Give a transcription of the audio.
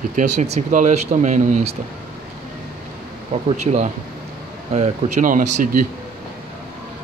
E tem o 105 da Leste também no Insta. Pode curtir lá. É, curtir não, né? Seguir.